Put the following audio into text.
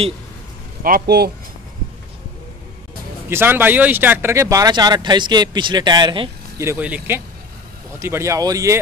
आपको किसान भाइयों इस ट्रैक्टर के 12 4 28 के पिछले टायर हैं, ये देखो ये लिख के, बहुत ही बढ़िया। और ये